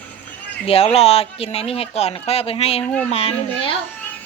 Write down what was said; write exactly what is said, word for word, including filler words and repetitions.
เดี๋ยวรอกินในนี่ให้ก่อนค่อยเอาไปให้หู้มัน แล้ว